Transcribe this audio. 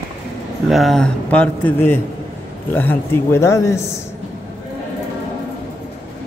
La parte de las antigüedades.